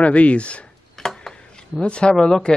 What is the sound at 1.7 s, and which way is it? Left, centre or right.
Speech, left.